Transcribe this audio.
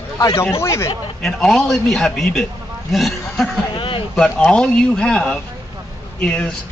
I don't believe it. And all it means, Habibit. But all you have is